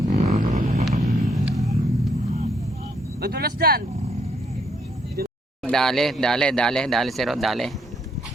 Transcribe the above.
Madulas dyan. Dale, dale, dale, dale, zero, dale.